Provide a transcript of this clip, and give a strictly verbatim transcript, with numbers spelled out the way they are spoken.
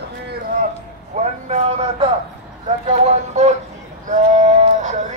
والنعمة لك والملك لا شريك.